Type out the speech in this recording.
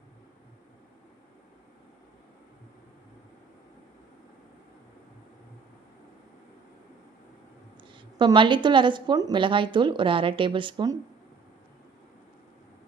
இப்போ மல்லித்தூள் அரை ஸ்பூன், மிளகாய்த்தூள் ஒரு அரை டேபிள் ஸ்பூன்.